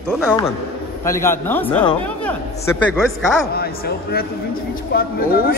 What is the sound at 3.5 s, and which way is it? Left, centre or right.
Speech, left.